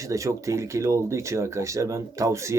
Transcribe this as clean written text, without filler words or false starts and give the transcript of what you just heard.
Da çok tehlikeli olduğu için arkadaşlar ben tavsiye